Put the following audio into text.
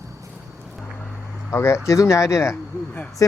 ဟုတ်ကဲ့၊ ကျေးဇူးအများကြီးတင်တယ်။